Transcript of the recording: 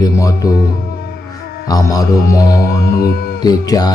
মতো আমারও মন উঠতে চায়।